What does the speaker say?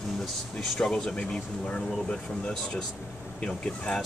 These struggles that maybe you can learn a little bit from this, just, get past.